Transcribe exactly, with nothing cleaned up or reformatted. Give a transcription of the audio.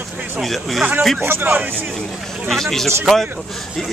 With, with people. In, in, is, is a.